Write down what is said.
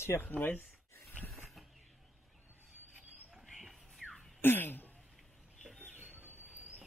Guys.